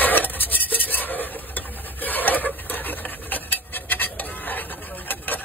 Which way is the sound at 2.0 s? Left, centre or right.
Left.